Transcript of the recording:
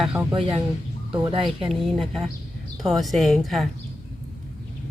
เขาก็ยังโตได้แค่นี้นะคะ ทอแสงค่ะ